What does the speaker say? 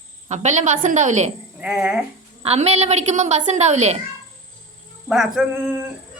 അപ്പെല്ലാം bus ഉണ്ടാവൂലേ? ഏ? അമ്മയെല്ലാം പഠിക്കുമ്പം ബസ് ഉണ്ടാവൂലേ? ബസ്സും.